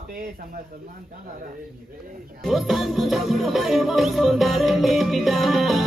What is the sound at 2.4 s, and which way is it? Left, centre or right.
Music, centre.